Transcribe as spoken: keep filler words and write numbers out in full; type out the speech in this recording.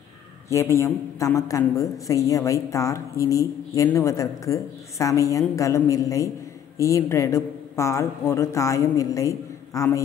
எமையும் தமக்கன்பு செய்யவைத் தார் இனி எண்ணுவதற்குச் சமயங் களுமில்லை ஈன்றெடுப் பாள் ஒரு தாயும் இல்லை. அமை.